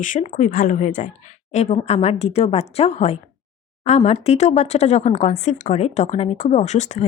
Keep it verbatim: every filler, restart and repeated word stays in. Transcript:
খুবই ভালো হয়ে যায় এবং আমার দ্বিতীয় বাচ্চাও হয়। আমার তৃতীয় বাচ্চাটা যখন কনসিভ করে তখন আমি খুবই অসুস্থ হয়ে।